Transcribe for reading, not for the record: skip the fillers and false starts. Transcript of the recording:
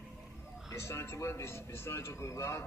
Vishwanath Vishwanath Chakravarti.